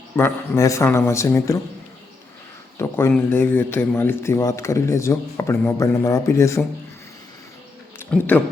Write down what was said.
મહેસાણામાં છે મિત્રો. તો કોઈને લેવી હોય તો એ માલિકથી વાત કરી લેજો, આપણે મોબાઈલ નંબર આપી દઈશું મિત્રો.